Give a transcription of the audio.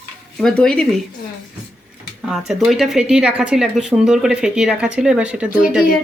এবার দই দিবি? আচ্ছা, দইটা ফেটিয়ে রাখা ছিল, একদম সুন্দর করে ফেটিয়ে রাখা ছিল, এবার সেটা দইটা।